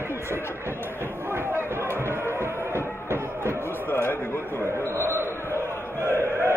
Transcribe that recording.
Pusta, ajde, gotovo je, gotovo.